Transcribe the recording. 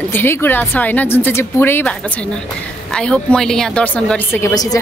धेरै कुरा छ हैन जुन चाहिँ पुरै भएको छैन। I hope मैले यहाँ दर्शन गरिसकेपछि चाहिँ।